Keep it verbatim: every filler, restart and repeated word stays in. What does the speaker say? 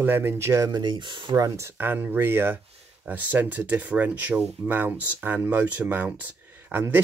M in Germany front and rear uh, center differential mounts and motor mount. And this